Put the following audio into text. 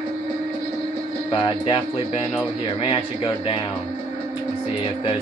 But I've definitely been over here. Maybe I should go down and see if there's